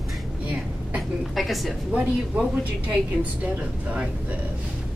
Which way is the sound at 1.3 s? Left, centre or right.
Centre.